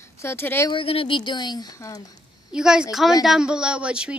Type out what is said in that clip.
So today we're gonna be doing You guys comment down below what should we